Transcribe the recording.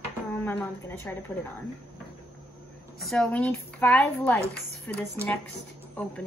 Oh, my mom's gonna try to put it on. So we need 5 likes for this next opening.